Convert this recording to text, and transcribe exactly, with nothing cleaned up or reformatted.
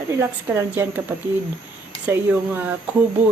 Relax ka lang dyan, kapatid, sa iyong uh, kubo.